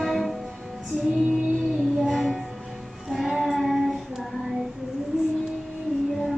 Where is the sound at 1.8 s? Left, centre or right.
Centre.